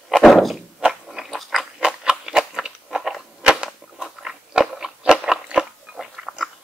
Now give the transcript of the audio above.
(no speech)